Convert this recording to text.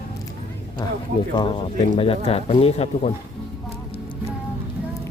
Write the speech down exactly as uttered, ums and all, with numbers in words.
อ่ะนี่ก็เป็นบรรยากาศวันนี้ครับทุกคน